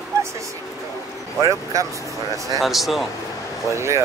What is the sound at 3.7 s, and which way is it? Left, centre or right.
Speech, right.